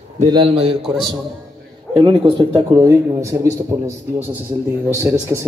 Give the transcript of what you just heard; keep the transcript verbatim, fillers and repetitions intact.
Del alma y del corazón. El único espectáculo digno de ser visto por los dioses es el de dos seres que se